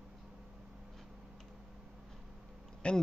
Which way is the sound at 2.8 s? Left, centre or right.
Left.